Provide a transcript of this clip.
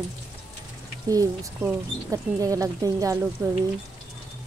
फिर उसको कटिंग करके रख देंगे आलू को भी।